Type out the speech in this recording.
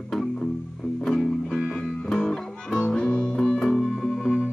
(no speech)